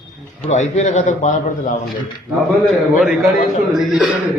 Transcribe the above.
ఇప్పుడు అయిపోయిన కథకు బాధపడితే లాభం లేదు. లాభం లేదు. రికార్డ్ చేస్తుండు నీకు.